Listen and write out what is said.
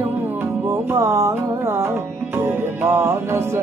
మానస.